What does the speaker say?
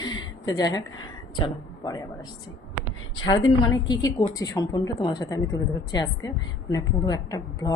তো যাই হোক, চলো পরে আবার আসছি। সারাদিন মানে কি কি করছি সম্পূর্ণটা তোমার সাথে আমি তুলে ধরছি আজকে, মানে পুরো একটা ব্লগ।